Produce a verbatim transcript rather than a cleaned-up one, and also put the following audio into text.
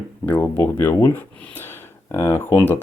Білобог Біовульф, Honda.